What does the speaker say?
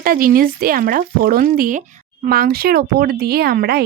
জিনিস দিয়ে আমরা ফোড়ন দিয়ে মাংসের ওপর দিয়ে আমরা।